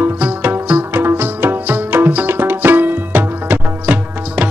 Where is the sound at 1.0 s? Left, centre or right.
Right.